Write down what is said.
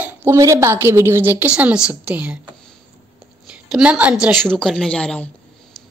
वो मेरे बाकी वीडियोस देख के समझ सकते हैं। तो मैं अब अंतरा शुरू करने जा रहा हूँ।